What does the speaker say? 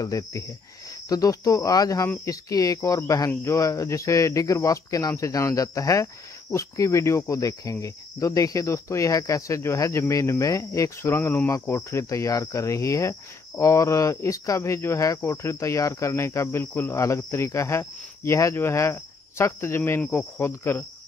देती है। तो दोस्तों आज हम इसकी एक और बहन जो है, जिसे डिगर वास्प के नाम से जाना जाता है, उसकी वीडियो को देखेंगे। तो देखिए दोस्तों, यह कैसे जो है ज़मीन में एक सुरंगनुमा कोठरी तैयार कर रही है और इसका भी जो है कोठरी तैयार करने का बिल्कुल अलग तरीका है। यह जो है सख्त ज़मीन को खोदकर